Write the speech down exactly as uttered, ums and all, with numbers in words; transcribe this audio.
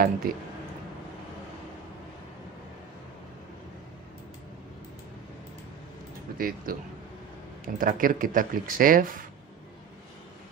Ganti. Seperti itu. Yang terakhir kita klik save.